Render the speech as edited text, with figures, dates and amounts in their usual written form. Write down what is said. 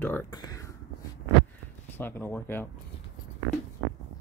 Dark. It's not gonna work out.